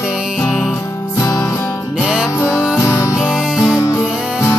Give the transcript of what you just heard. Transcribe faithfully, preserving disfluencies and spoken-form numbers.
Things never get